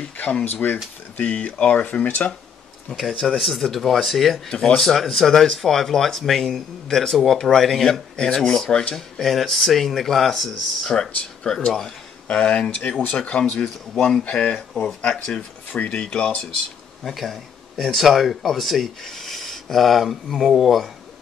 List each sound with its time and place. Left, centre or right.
0.6 s speech: left
1.6 s speech: left
2.0 s speech: left
2.9 s speech: centre
4.5 s speech: centre
14.2 s speech: left
17.0 s speech: centre